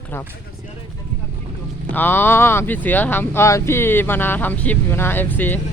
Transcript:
ครับ อ๋อ พี่เสือทำพี่มานาทำคลิปอยู่นะ FC.